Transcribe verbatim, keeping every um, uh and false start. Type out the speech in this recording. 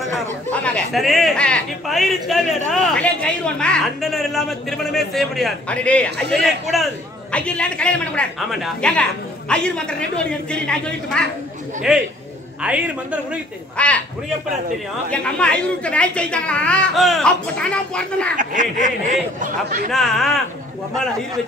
ஆமாங்க. சரி, இப்ப ஐயர் தேவையாடா? கல்யாணத்துக்கு ஐயர் வேணுமா? அந்தனர் இல்லாம திருமணமே செய்ய முடியாது. அடடே, ஐயர் செய்யக்கூடாது. ஐயர் இல்லாத கல்யாணம் பண்ண கூடாது. ஆமாடா. ஏங்க ஐயர் மந்திரம் ரெண்டு ஒரு எனக்கு தெரியும், நான் சொல்லிட்டுமா? ஏய், ஐயர் மந்திரம் உனக்கு தெரியுமா? உனக்கு எப்படா தெரியும்? எங்க அம்மா ஐயர் வீட்டுல வேலை செய்தாங்களா, அப்ப தானா பிறந்தனா. டேய் டேய் டேய், அப்படின்னா உங்க அம்மால ஐயர்.